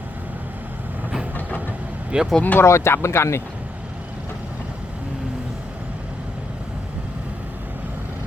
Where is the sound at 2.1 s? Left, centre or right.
Right.